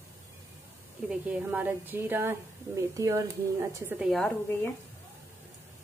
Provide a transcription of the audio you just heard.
ये देखिए हमारा जीरा, मेथी और हींग अच्छे से तैयार हो गई है।